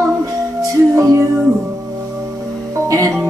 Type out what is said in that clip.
To you and